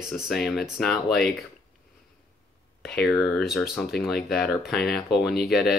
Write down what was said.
The same. It's not like pears or something like that, or pineapple when you get it.